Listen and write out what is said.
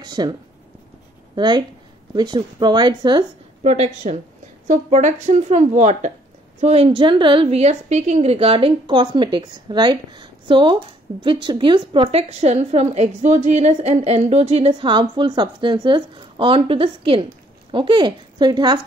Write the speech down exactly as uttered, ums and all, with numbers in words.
Right, which provides us protection. So protection from what? So in general we are speaking regarding cosmetics, right? So which gives protection from exogenous and endogenous harmful substances onto the skin. Okay, so it has